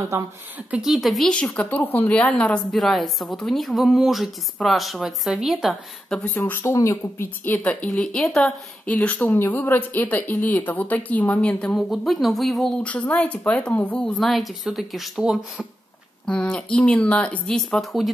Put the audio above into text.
Там какие-то вещи, в которых он реально разбирается. Вот в них вы можете спрашивать совета, допустим, что мне купить это или это, или что мне выбрать это или это. Вот такие моменты могут быть, но вы его лучше знаете, поэтому вы узнаете все-таки, что именно здесь подходит.